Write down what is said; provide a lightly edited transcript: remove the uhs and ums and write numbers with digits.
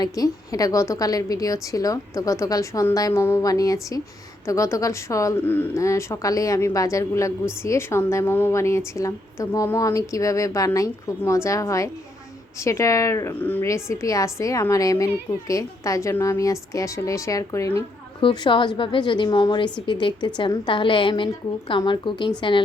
আর কি। এটা গতকালের ভিডিও ছিল। তো গতকাল সন্ধ্যায় মোমো বানিয়েছি। তো গতকাল সকালে আমি বাজারগুলো গুছিয়ে সন্ধ্যায় মোমো বানিয়েছিলাম। তো মোমো আমি কিভাবে বানাই খুব মজা হয়, সেটার রেসিপি আছে আমার এমএন কুকে, তার জন্য আমি আজকে আসলে শেয়ার করিনি। খুব সহজভাবে যদি মোমো রেসিপি দেখতে চান তাহলে এমএন কুক আমার কুকিং চ্যানেল।